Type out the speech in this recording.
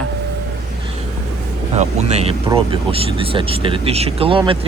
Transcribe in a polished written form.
У неї пробігу 64 тисячі кілометрів.